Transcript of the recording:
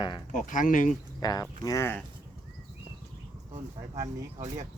ออกครั้งหนึ่ง ครับ เนี่ย ต้นสายพันธุ์นี้เขาเรียก